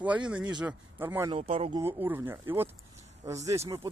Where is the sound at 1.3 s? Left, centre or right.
Right.